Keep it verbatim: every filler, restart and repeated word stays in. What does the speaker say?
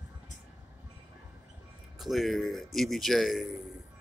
Clear. E V J.